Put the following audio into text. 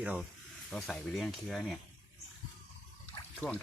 เราใส่ไปเลี้ยงเชื้อเนี่ย ช่วง